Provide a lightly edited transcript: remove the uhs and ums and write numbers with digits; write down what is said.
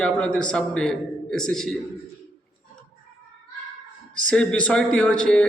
আপনাদের সামনে এসেছি। সেই বিষয়টি হচ্ছে।